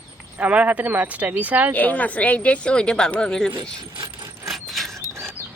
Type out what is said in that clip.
আমার হাতের মাছটা বিশাল। এই মাছ এই দেশে ওইটা ভালো হবে না বেশি।